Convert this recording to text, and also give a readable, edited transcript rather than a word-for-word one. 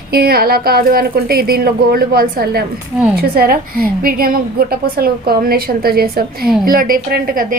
అలా కాదు అనుకుంటే దీనిలో గోల్డ్ బాల్స్ అల్లాం చూసారా. వీటికేమో గుట్టపూసలు కాంబినేషన్ తో చేసాం. ఇలా డిఫరెంట్ గా.